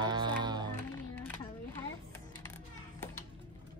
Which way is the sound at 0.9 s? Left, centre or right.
Centre.